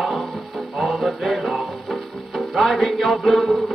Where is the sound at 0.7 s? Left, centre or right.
Centre.